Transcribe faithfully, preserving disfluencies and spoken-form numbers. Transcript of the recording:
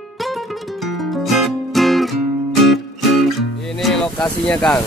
Ini lokasinya Kang.